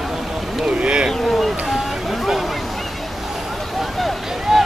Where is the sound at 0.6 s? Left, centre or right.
Right.